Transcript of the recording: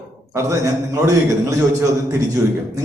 അടുത്ത ഞാൻ നിങ്ങളോട് ചോദിക്കാം, നിങ്ങൾ ചോദിച്ചു അത് തിരിച്ചു ചോദിക്കാം.